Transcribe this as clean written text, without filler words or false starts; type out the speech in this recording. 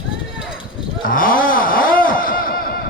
ఆ, ఆ.